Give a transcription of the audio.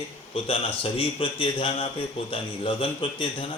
પોતાના શરીર પ્રત્યે ધ્યાન આપે, પોતાની લગ્ન પ્રત્યે ધ્યાન આપે.